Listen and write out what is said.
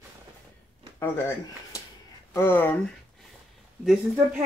Okay. This is the